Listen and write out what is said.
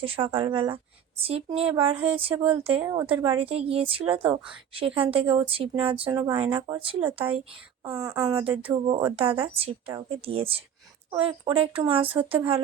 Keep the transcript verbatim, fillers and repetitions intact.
সকালবেলা। ছিপ নিয়ে বার হয়েছে বলতে ওদের বাড়িতে গিয়েছিল তো, সেখান থেকে ও ছিপ নেওয়ার জন্য বায়না করছিল, তাই আমাদের ধ্রুব ওর দাদা ছিপটা ওকে দিয়েছে। ও ওরা একটু মাছ ধরতে ভালো।